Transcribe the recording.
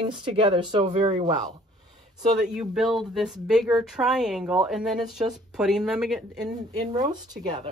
Together so very well, so that you build this bigger triangle, and then it's just putting them in rows together.